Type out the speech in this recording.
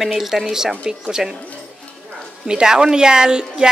Niissä on pikkusen, mitä on.